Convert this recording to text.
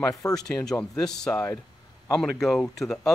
My first hinge on this side, I'm going to go to the